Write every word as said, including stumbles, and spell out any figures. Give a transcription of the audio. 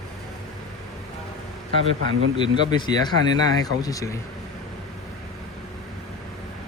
ถ้าไปผ่านคนอื่นก็ไปเสียค่าในหน้าให้เขาเฉยๆ